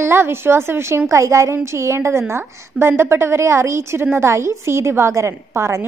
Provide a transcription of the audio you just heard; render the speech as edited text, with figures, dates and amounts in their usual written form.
വിശ്വാസ വിഷയം കൈകാര്യം ചെയ്യേണ്ടതെന്ന് ബന്ധപ്പെട്ടവരെ അറിയിച്ചിരുന്നതായി സി ദിവാകരൻ പറഞ്ഞു.